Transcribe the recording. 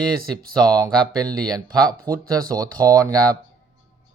22ครับเป็นเหรียญพระพุทธโสธรครับ